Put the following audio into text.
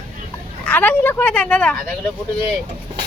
আধা কিলো করে দেন দাদা। আধা কিলো ফুটে দে।